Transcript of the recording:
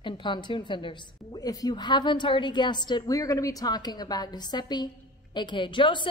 And pontoon fenders. If you haven't already guessed it, we are going to be talking about Giuseppe, aka